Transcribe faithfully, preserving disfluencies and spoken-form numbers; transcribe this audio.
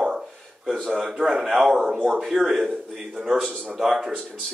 Because uh, during an hour or more period, the, the nurses and the doctors can see.